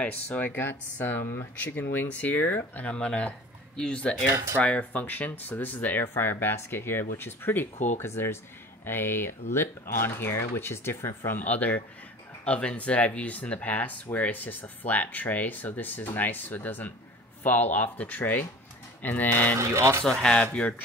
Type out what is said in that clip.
Alright, so I got some chicken wings here, and I'm gonna use the air fryer function. So this is the air fryer basket here, which is pretty cool because there's a lip on here, which is different from other ovens that I've used in the past where it's just a flat tray. So this is nice so it doesn't fall off the tray. And then you also have your